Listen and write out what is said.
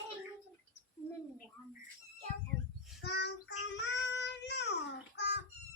ક કમળનો ક.